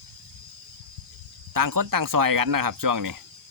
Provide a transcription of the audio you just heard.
ต่างคนต่างซอยกันนะครับ ช่วงนี้